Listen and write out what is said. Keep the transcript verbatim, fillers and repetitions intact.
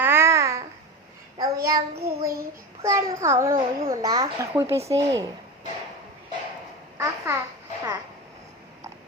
เรายังคุยเพื่อนของหนูอยู่นะ อ่ะคุยไปสิ อ่ะค่ะค่ะ